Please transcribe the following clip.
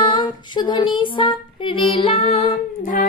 শুধু নিসা রিলাম।